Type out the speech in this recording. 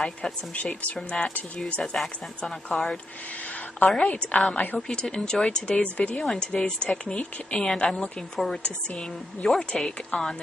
Cut some shapes from that to use as accents on a card. Alright, I hope you enjoyed today's video and today's technique, and I'm looking forward to seeing your take on the